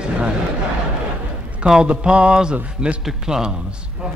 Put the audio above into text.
It's called The Paws of Mr. Claus.